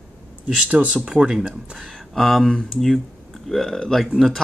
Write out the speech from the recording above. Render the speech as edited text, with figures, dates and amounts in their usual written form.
You're still supporting them. Like